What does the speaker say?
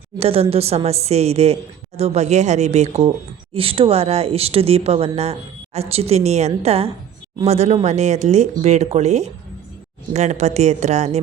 ಇಂಥದ್ದೊಂದು ಸಮಸ್ಯೆ ಇದೆ, ಅದು ಬಗೆಹರಿಬೇಕು, ಇಷ್ಟು ವಾರ ಇಷ್ಟು ದೀಪವನ್ನು ಹಚ್ಚುತ್ತೀನಿ ಅಂತ ಮೊದಲು ಮನೆಯಲ್ಲಿ ಬೇಡ್ಕೊಳ್ಳಿ ಗಣಪತಿ ಹತ್ರ.